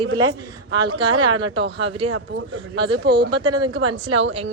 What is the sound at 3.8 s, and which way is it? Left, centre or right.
Speech, right.